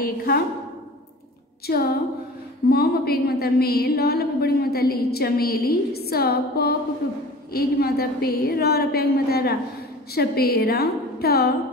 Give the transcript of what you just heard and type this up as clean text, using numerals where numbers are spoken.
रेखा। च म पे की मात्रा में, ल ल पे बड़ी मात्रा ली चमेली। स प ए की मात्रा पे, र र पे की मात्रा रा सपेरा। ठ।